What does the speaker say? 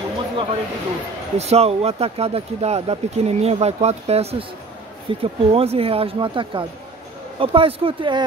11 e o varejo de 12. Pessoal, o atacado aqui da pequenininha vai 4 peças, fica por R$ 11 no atacado. Ô pai, escute,